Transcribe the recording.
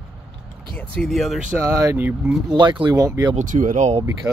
Can't see the other side, and you likely won't be able to at all because